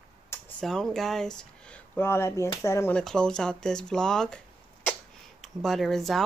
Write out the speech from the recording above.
So, guys, with all that being said, I'm going to close out this vlog. Butter is out.